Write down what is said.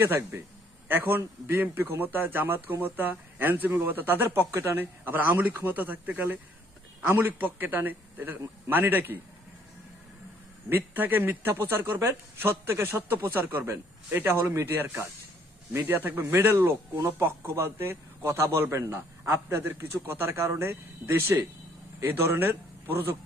থাকবে। এখন বিএনপি ক্ষমতা, জামাত ক্ষমতা, এনসিপি ক্ষমতা, তাদের পক্ষে টানে, আবার আওয়ামী লীগ ক্ষমতা থাকতে গেলে আওয়ামী লীগ পক্ষে টানে। এটা মানিটা কি? মিথ্যাকে মিথ্যা প্রচার করবেন, সত্যকে সত্য প্রচার করবেন, এটা হলো মিডিয়ার কাজ। মিডিয়া থাকবে মিডল লোক, কোনো পক্ষপাতে কথা বলবেন না। আপনাদের কিছু কথার কারণে দেশে এই ধরনের প্রযুক্তি।